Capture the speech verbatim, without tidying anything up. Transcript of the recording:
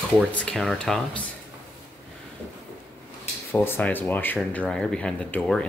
Quartz countertops. Full-size washer and dryer behind the door.